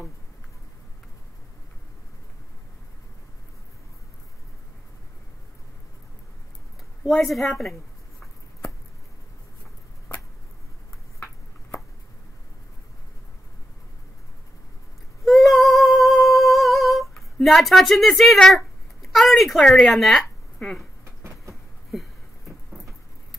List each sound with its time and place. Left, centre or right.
7.1 s a woman's voice: centre
15.2 s female singing: centre
19.1 s a woman's voice: centre
20.5 s a sound: centre
21.0 s vehicle: right
21.9 s a sound: centre